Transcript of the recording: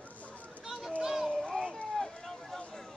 Go, let's go!